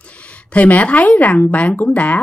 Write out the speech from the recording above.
Thì mẹ thấy rằng bạn cũng đã.